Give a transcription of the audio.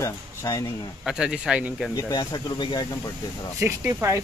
Shining में। अच्छा जी, shining के अंदर ये 65 रुपए की आइटम पड़ती है सर। 65।